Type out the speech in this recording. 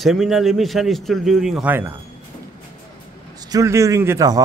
Seminal emission স্টুল during হয় না। স্টুল during যেটা হয়।